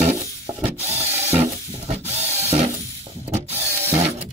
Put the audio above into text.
(no speech)